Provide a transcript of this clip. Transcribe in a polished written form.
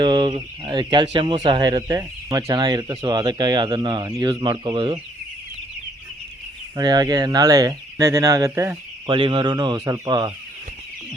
Calcium ಸಹ ಇರುತ್ತೆ, ತುಂಬ ಚೆನ್ನಾಗಿರುತ್ತೆ. ಸೊ ಅದಕ್ಕಾಗಿ ಅದನ್ನು ಯೂಸ್ ಮಾಡ್ಕೋಬೋದು ನೋಡಿ. ಹಾಗೆ ನಾಳೆ ದಿನ ಆಗುತ್ತೆ, ಕೋಳಿ ಮರುನು ಸ್ವಲ್ಪ.